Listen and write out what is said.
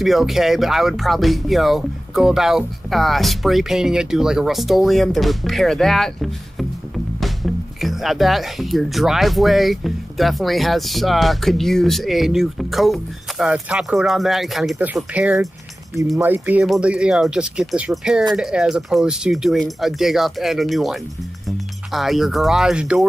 To be okay, but I would probably, you know, go about spray painting it, do like a Rustoleum to repair that. At that, your driveway definitely has could use a new coat, top coat on that, and kind of get this repaired. You might be able to, you know, just get this repaired as opposed to doing a dig up and a new one. Your garage door.